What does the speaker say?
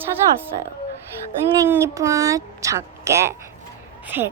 찾아왔어요. 은행잎은 작게 세.